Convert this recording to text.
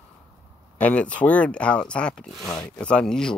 And it's weird how it's happening, right? It's unusual.